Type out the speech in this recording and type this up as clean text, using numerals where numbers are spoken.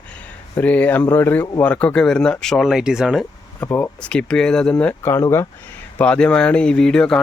ഒരു എംബ്രോയ്ഡറി വർക്കൊക്കെ വരുന്ന ഷോൾ നൈറ്റീസാണ്. അപ്പോൾ സ്കിപ്പ് ചെയ്തതെന്ന് കാണുക. അപ്പോൾ ആദ്യമായാണ് ഈ വീഡിയോ.